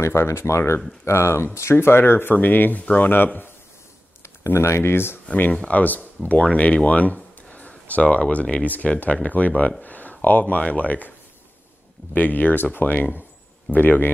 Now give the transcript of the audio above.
25-inch monitor. Street Fighter for me growing up in the 90s. I mean, I was born in 81, so I was an 80s kid technically, but all of my like big years of playing video games.